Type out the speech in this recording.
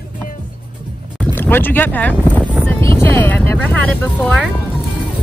What'd you get, Pam? Ceviche. I've never had it before.